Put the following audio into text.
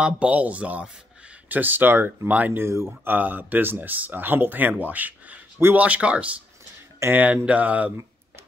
Balls off to start my new business, Humboldt Handwash. We wash cars. And